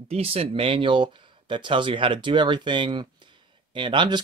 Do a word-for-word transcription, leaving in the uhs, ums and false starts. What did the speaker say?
Decent manual that tells you how to do everything. And I'm just